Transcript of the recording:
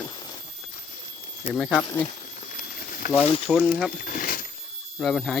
เห็นไหมครับนี่ รอยมันชนครับ รอยมันหา